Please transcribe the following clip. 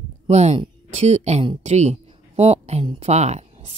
1, 2 and 3, 4 and 5.